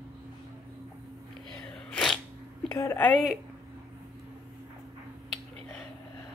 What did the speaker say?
God, I.